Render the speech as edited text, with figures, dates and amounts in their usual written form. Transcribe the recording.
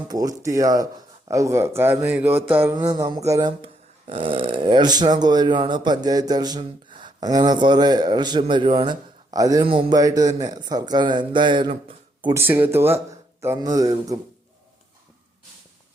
പൂർത്തിയാവുക. കാരണം 26-ന് നമുക്കറിയാം ഇലക്ഷനൊക്കെ വരുവാണ്, പഞ്ചായത്ത് ഇലക്ഷൻ, അങ്ങനെ കുറേ ഇലക്ഷൻ വരുവാണ്. അതിനു മുമ്പായിട്ട് തന്നെ സർക്കാർ എന്തായാലും കുടിശ്ശിക തുക തന്നു തീർക്കും.